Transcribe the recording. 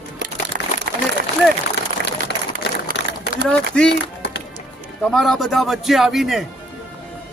અને એટલે ગુજરાતથી તમારા બધા વચ્ચે આવીને.